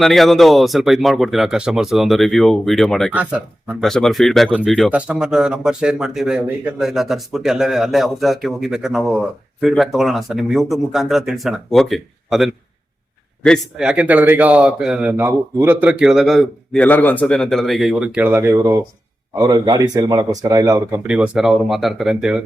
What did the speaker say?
ನನಗೆ ಅದೊಂದು ಸ್ವಲ್ಪ ಇದು ಮಾಡ್ಕೊಡ್ತೀರಾ, ಕಸ್ಟಮರ್ಸ್ ಒಂದು ರಿವ್ಯೂ ವಿಡಿಯೋ ಮಾಡಕ್ಕೆ? ಹಾ sir. Customer feedback ಒಂದು video. Customer number share ಮಾಡ್ತೀವಿ. ವೆಹಿಕಲ್ ಎಲ್ಲ ತರಿಸ್ಬಿಟ್ಟು ಅಲ್ಲೇ ಅಲ್ಲೇ ಅವ್ರ ಜಾಗಕ್ಕೆ ಹೋಗಿ ಬೇಕಾದ್ರೆ ನಾವು ಫೀಡ್ಬ್ಯಾಕ್ ತಗೊಳ್ಳೋಣ ಸರ್. ನಿಮ್ ಯೂಟ್ಯೂಬ್ ಮುಖಾಂತರ ತಿಳಿಸೋಣ. ಓಕೆ, ಅದನ್ನ ಗೈಸ್, ಯಾಕೆಂತ ಹೇಳಿದ್ರೆ ಈಗ ನಾವು ಇವ್ರ ಹತ್ರ ಕೇಳಿದಾಗ ಎಲ್ಲರಿಗೂ ಅನ್ಸೋದೇನಂತ ಹೇಳಿದ್ರೆ, ಈಗ ಇವ್ರಿಗೆ ಕೇಳಿದಾಗ ಇವರು ಅವರ ಗಾಡಿ ಸೇಲ್ ಮಾಡೋಕ್ಕೋಸ್ಕರ ಇಲ್ಲ ಅವ್ರ ಕಂಪನಿಗೋಸ್ಕರ ಅವ್ರು ಮಾತಾಡ್ತಾರೆ ಅಂತ ಹೇಳಿ.